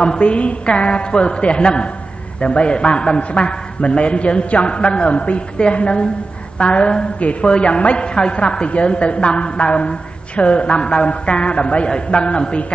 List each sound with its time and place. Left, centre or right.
0.0 s a woman's voice: left